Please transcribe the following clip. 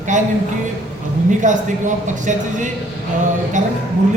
काय नेमकी भूमिका असते किंवा पक्षाची जी कारण मुरली.